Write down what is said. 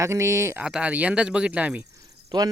लागणी आता यंदाच बघितलं आम्ही तो.